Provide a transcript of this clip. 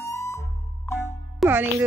Morning.